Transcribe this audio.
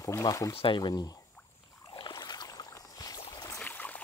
ผมว่าผมใส่ไว้นี่